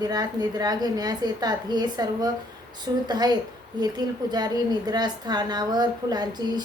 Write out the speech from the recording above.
मंदिरात निद्रा घेण्यास येतात हे सर्वश्रुत आहे. येथील पुजारी निद्रास्थानावर फुलांची.